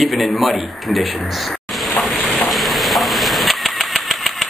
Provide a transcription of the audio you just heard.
Even in muddy conditions.